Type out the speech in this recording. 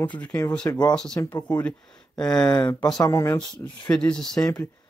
Junto de quem você gosta, sempre procure passar momentos felizes sempre.